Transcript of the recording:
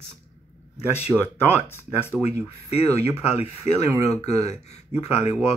That's your thoughts. That's the way you feel. You're probably feeling real good. You probably walk.